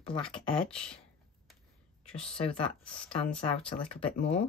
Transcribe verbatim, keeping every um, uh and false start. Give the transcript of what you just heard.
black edge, just so that stands out a little bit more.